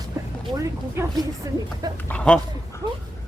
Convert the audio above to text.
원래 고기 아니겠습니까? 아.